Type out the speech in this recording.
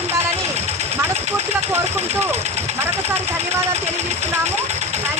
ఉండాలని మనస్ఫూర్తిగా కోరుకుంటూ మరొకసారి ధన్యవాదాలు తెలియజేస్తున్నాము.